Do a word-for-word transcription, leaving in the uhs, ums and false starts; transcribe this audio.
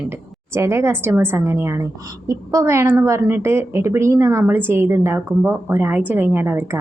ചില കസ്റ്റമേഴ്സ് അങ്ങനെയാണ്. ഇപ്പോൾ വേണമെന്ന് പറഞ്ഞിട്ട് എടുപിടിന്ന് നമ്മൾ ചെയ്തുണ്ടാക്കുമ്പോൾ ഒരാഴ്ച കഴിഞ്ഞാൽ അവർക്ക്.